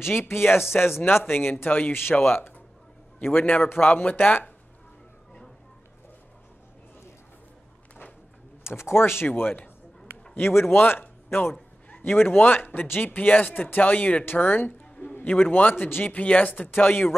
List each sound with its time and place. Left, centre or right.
0.0 s speech: left
8.6 s speech: left
9.3 s speech: left
10.3 s a man's voice: left